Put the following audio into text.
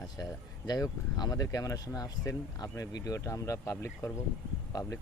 আচ্ছা, যাই হোক, আমাদের ক্যামেরার সামনে আসছেন, আপনার ভিডিওটা আমরা পাবলিক করব। পাবলিক।